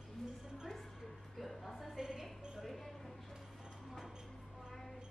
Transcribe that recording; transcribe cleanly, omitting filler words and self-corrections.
Immune system first? Good. Elsa, say it again. Sorry. Generation of modern or.